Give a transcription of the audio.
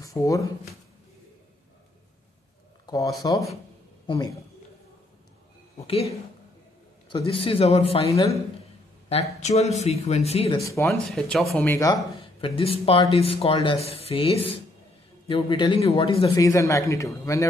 4 cos of omega. Okay, so this is our final actual frequency response, h of omega, where this part is called as phase. They would be telling you what is the phase and magnitude. When